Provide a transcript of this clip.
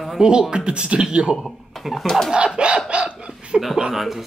오, 근데 진짜 귀여워. 난 안 샀어.